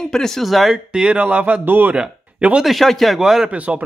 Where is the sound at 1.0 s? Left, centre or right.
Right.